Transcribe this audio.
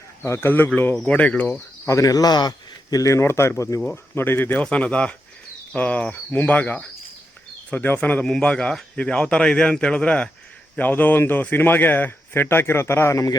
ಕಲ್ಲುಗಳು, ಗೋಡೆಗಳು ಅದನ್ನೆಲ್ಲ ಇಲ್ಲಿ ನೋಡ್ತಾ ಇರ್ಬೋದು ನೀವು. ನೋಡಿ, ಇದು ದೇವಸ್ಥಾನದ ಮುಂಭಾಗ. ಸೊ ದೇವಸ್ಥಾನದ ಮುಂಭಾಗ ಇದು ಯಾವ ಥರ ಇದೆ ಅಂತ ಹೇಳಿದ್ರೆ, ಯಾವುದೋ ಒಂದು ಸಿನಿಮಾಗೆ ಸೆಟ್ ಹಾಕಿರೋ ಥರ ನಮಗೆ.